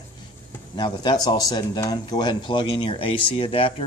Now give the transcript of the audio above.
Now that that's all said and done, go ahead and plug in your AC adapter.